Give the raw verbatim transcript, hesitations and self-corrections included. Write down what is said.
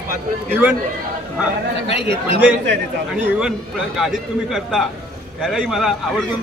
Even हां, म्हणजे आणि इवन गाडीत तुम्ही करता त्यालाही मला आवर्जून.